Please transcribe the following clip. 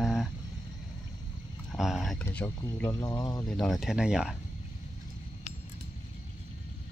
À, cái rau củ lo lo lên đó là thế này ạ.